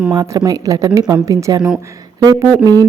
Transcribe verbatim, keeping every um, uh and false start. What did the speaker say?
మాత్రమే లెటర్ని పంపించాను. రేపు మీ.